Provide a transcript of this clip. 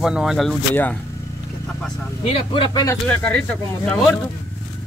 No hay la luz de allá. ¿Qué está pasando? Mira, pura pena subir al carrito como está gordo.